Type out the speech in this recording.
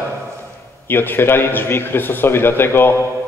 I otwierali drzwi Chrystusowi, dlatego